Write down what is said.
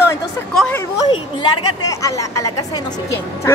Entonces coge el bus y lárgate a la casa de no sé quién.